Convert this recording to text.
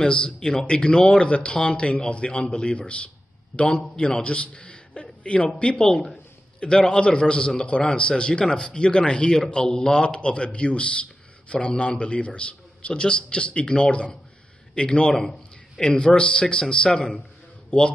Is, ignore the taunting of the unbelievers. Don't, just, people, there are other verses in the Quran says you're gonna hear a lot of abuse from non-believers. So just ignore them. Ignore them. In verse 6 and 7,